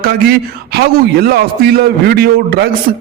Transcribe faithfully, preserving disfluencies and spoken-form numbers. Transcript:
ಹಾಗೂ ಎಲ್ಲ ಅಶ್ಲೀಲ ವಿಡಿಯೋ, ಡ್ರಗ್ಸ್.